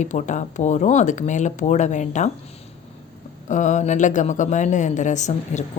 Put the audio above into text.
போட்டால் போதும், அதுக்கு மேலே போட வேண்டாம். நல்ல கமகமன்னு அந்த ரசம் இருக்கும்.